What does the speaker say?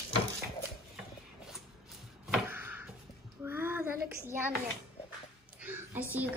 Wow, that looks yummy. I see you.